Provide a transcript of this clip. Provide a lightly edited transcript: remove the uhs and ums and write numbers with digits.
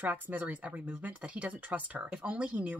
Tracks Misery's every movement, that he doesn't trust her. If only he knew